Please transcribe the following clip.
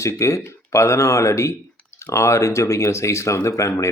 இன்ச்சுக்கு 14 அடி 6 இன்ச்சு அப்படிங்கிற சைஸில் வந்து பிளான் பண்ணியிருக்கோம்.